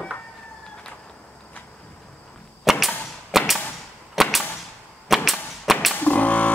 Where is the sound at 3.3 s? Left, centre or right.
Centre.